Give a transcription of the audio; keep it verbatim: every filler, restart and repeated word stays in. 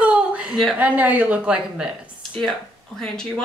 Yeah. And now you look like a mess. Yeah, I'll hand you one.